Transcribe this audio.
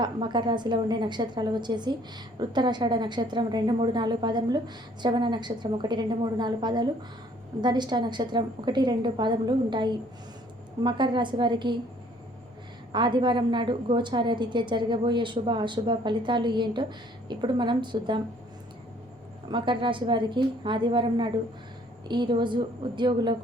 మకర రాశిలో ఉండే నక్షత్రాలు వచ్చేసి ఉత్తరాషాఢ నక్షత్రం 2, 3, 4 పాదములు, శ్రవణ నక్షత్రం 1, 2, 3, 4 పాదాలు, ధనిష్ట నక్షత్రం 1, 2 పాదములు ఉంటాయి. మకర రాశి వారికి ఆదివారం నాడు గోచార రీత్యా జరగబోయే శుభ అశుభ ఫలితాలు ఏంటో ఇప్పుడు మనం చూద్దాం. మకర రాశి వారికి ఆదివారం నాడు ఈరోజు ఉద్యోగులకు.